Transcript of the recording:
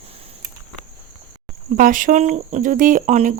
বাসন যদি অনেক।